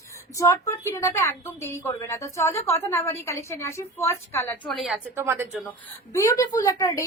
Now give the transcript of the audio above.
ঝটপট কিনে নেবে, একদম দেরি করবে না। তো চলো, কথা না বাড়িয়ে কালেকশনে আসি। ফার্স্ট কালার চলে যাচ্ছে তোমাদের জন্য, বিউটিফুল একটা।